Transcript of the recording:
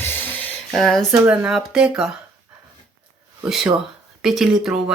Зелена аптека. Ось, 5-літрова.